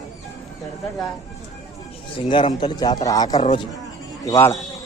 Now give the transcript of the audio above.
సింగారం తల్లి జాతర ఆఖరి రోజు ఇవాళ.